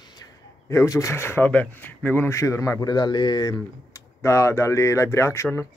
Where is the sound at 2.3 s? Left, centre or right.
Left.